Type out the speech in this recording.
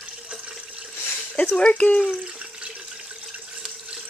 It's working!